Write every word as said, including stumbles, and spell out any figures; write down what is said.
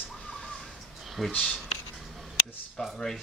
which this spot right